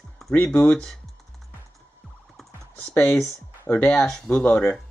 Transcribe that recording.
Reboot space or dash bootloader.